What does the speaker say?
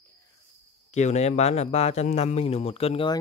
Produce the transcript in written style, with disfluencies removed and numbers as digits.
Kiều này em bán là 350.000 đồng một cân các bác.